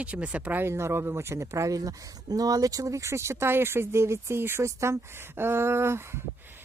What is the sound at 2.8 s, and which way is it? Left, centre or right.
Speech, right.